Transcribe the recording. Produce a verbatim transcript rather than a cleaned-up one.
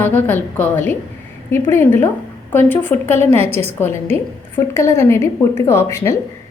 బాగా కలుపుకోవాలి. ఇప్పుడు ఇందులో కొంచెం ఫుడ్ కలర్ని యాడ్ చేసుకోవాలండి. ఫుడ్ కలర్ అనేది పూర్తిగా ఆప్షనల్.